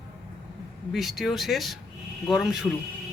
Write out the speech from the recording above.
বৃষ্টিও শেষ, গরম শুরু।